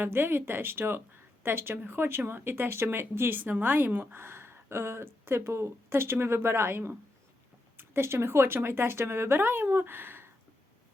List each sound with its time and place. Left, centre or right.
0.0 s speech: right